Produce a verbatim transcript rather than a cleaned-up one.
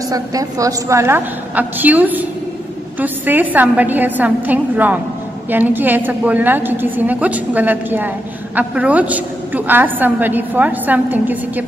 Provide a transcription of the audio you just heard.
सकते हैं। फर्स्ट वाला, accuse, to say somebody has something wrong, यानी कि ऐसा बोलना कि किसी ने कुछ गलत किया है। Approach, to ask somebody for something, किसी के।